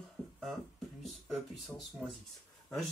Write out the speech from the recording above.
1 plus e puissance moins x.